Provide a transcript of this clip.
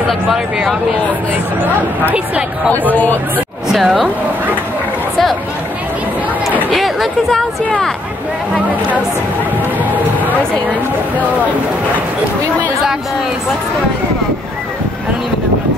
Like butterbeer, obviously. Tastes like Hogwarts. So, you're at look whose house you're at. We're at Hagrid's house. Where's Haley? We went on the, what's the ride called? I don't even know.